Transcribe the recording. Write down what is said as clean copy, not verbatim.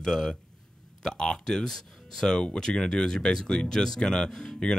The octaves. So what you're gonna do is you're basically just gonna